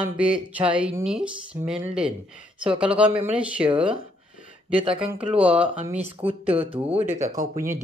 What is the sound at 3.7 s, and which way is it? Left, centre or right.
Speech, centre.